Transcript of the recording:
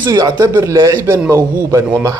يعتبر لاعبا موهوبا.